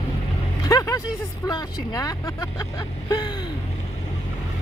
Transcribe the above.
She's splashing, huh?